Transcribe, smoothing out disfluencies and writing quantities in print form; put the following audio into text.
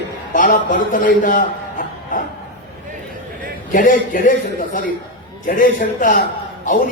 ಬಹಳ ಬಡತನದಿಂದ ಜಡೇಶ್ ಅಂತ, ಸಾರಿ, ಜಡೇಶ್ ಅಂತ ಅವನು.